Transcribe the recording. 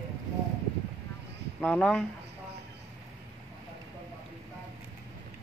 Nonong.